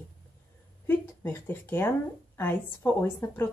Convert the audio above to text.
Heute möchte ich gerne eins von unseren